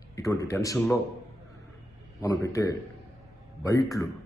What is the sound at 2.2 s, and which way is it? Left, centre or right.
A man's voice, centre.